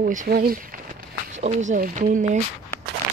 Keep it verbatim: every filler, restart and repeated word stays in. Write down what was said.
Always rain. There's always a lagoon there.